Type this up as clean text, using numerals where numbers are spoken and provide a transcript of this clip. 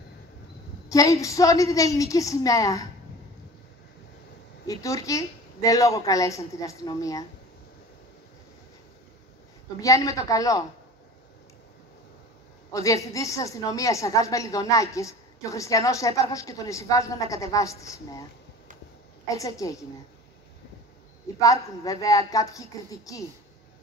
Και υψώνει την ελληνική σημαία. Οι Τούρκοι δεν λόγο καλέσαν την αστυνομία. Τον πιάνει με το καλό ο διευθυντής της αστυνομίας Αγάς Μελιδονάκης και ο χριστιανός έπαρχος και τον εσυβάζουν να κατεβάσει τη σημαία. Έτσι και έγινε. Υπάρχουν βέβαια κάποιοι κριτικοί.